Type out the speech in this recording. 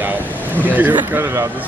Cut it out. This.